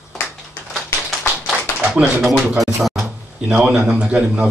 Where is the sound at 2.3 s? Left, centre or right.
Centre.